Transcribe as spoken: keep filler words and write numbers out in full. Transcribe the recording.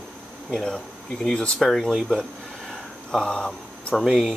You know, you can use it sparingly, but um, for me,